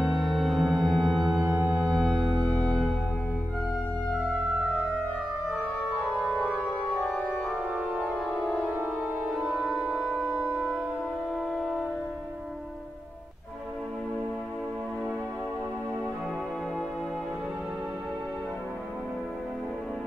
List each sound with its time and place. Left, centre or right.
0.0 s music: centre
1.4 s music: right
1.9 s music: centre
7.0 s music: centre
7.7 s organ: right
8.7 s music: right
9.2 s music: centre
9.9 s music: left
11.5 s train: centre